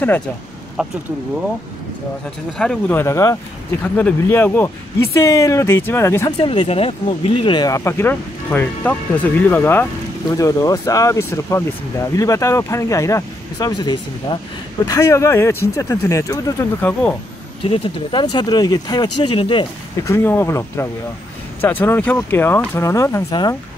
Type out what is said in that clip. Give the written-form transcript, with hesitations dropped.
튼튼하죠. 앞쪽도 그리고 자, 전체적으로 사륜구동에다가 이제 가끔가다 윌리하고 2셀로 돼 있지만 나중에 3셀로 되잖아요. 그러면 윌리를 해요. 앞바퀴를 벌떡. 그래서 윌리 바가 기본적으로 서비스로 포함되어 있습니다. 윌리 바 따로 파는 게 아니라 서비스 되어 있습니다. 그리고 타이어가 얘가 진짜 튼튼해요. 쫀득쫀득하고 되게 튼튼해요. 다른 차들은 이게 타이어가 찢어지는데 그런 경우가 별로 없더라고요. 자, 전원을 켜볼게요. 전원은 항상